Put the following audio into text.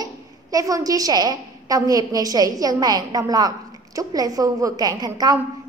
Lê Phương chia sẻ, đồng nghiệp, nghệ sĩ, dân mạng đồng loạt chúc Lê Phương vượt cạn thành công.